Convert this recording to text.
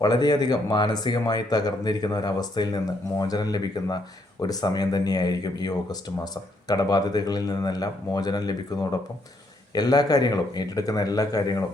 വളരെയധികം മാനസികമായി തകർന്നിരിക്കുന്ന ഒരവസ്ഥയിൽ നിന്ന് മോചനം ലഭിക്കുന്ന ഒരു സമയം തന്നെയായിരിക്കും ഈ ഓഗസ്റ്റ് മാസം. കടബാധ്യതകളിൽ നിന്നെല്ലാം മോചനം ലഭിക്കുന്നതോടൊപ്പം എല്ലാ കാര്യങ്ങളും ഏറ്റെടുക്കുന്ന എല്ലാ കാര്യങ്ങളും.